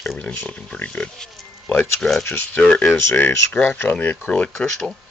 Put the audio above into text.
Everything's looking pretty good. Light scratches. There is a scratch on the acrylic crystal.